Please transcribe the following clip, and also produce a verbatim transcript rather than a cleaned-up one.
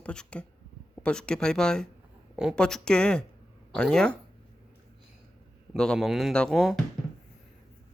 오빠 줄게. 오빠 줄게. 바이바이. 어, 오빠 줄게. 아니야? 너가 먹는다고?